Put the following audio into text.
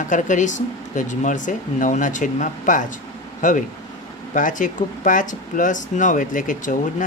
ગુણાકાર કરીશું તો જ મળશે 9ના છેદમાં 5. હવે 5 એકુ 5 પ્લસ 9 એટલે કે 14ના.